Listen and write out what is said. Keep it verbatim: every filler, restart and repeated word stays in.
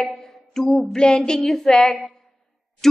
To blending effect.